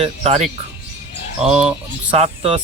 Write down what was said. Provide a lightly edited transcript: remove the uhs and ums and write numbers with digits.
તારીખ 7.